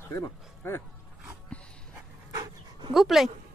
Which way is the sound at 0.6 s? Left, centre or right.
Left.